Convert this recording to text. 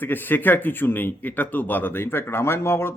থেকে শেখার কিছু নেই, এটাতেও বাধা দেয়। ইনফ্যাক্ট রামায়ণ মহাভারত।